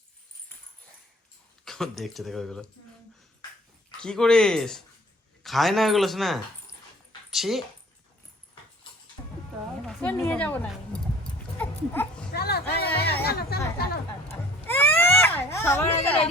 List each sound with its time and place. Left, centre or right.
1.6 s speech: centre
4.0 s speech: centre
9.8 s dog: centre
12.3 s speech: left
14.7 s baby cry: centre